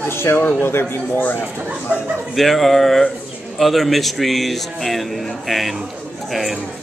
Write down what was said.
The show, or will there be more after the pilot? There are other mysteries and